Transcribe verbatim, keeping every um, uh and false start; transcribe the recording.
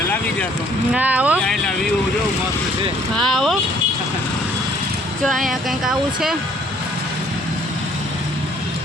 લાગી જતો. હા હો. અહીંના વ્યૂ જો મસ્ત છે. હા હો, જો અહીંયા કંઈક આવું છે.